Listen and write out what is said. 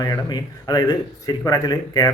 Main, അതായത് ശരിക്കും പറഞ്ഞാൽ.